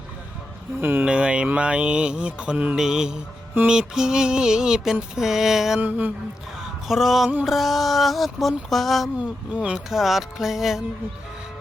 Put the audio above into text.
เหนื่อยไหมคนดี มีพี่เป็นแฟน ครองรักบนความขาดแคลน